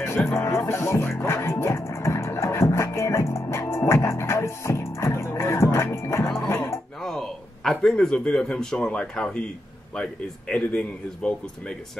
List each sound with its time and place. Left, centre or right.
0.4 s music: left
7.0 s a man's voice: centre
10.6 s a man's voice: centre